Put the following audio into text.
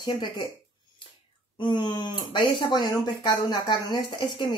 Siempre que vayáis a poner un pescado, una carne, es que